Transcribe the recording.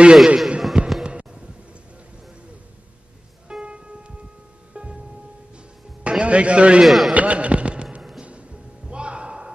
38. Take 38.